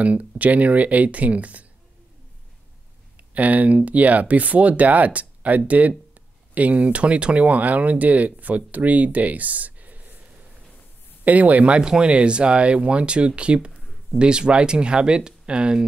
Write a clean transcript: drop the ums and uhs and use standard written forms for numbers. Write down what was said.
On January 18th. And yeah, before that, I did in 2021, I only did it for 3 days. Anyway, my point is I want to keep this writing habit and